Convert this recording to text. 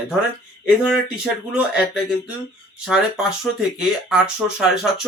ধরেন এই ধরনের টি শার্টগুলো একটা কিন্তু 550 থেকে 800, 750।